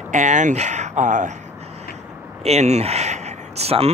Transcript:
And in some